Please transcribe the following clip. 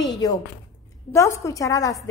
Tomillo, 2 cucharadas.